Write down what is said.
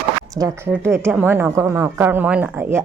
গাখীৰটো এতিয়া মই নগমাওঁ, কাৰণ মই।